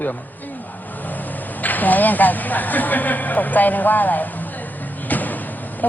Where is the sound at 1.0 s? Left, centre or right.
Left.